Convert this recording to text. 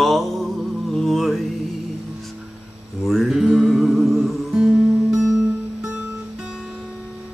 Always will.